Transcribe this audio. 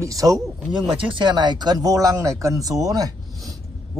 Bị xấu, nhưng mà chiếc xe này cân vô lăng này, cần số này.